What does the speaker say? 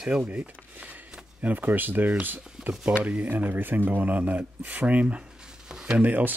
Tailgate. And of course there's the body and everything going on that frame. And they also